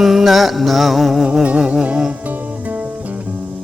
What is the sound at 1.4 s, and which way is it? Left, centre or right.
Music, right.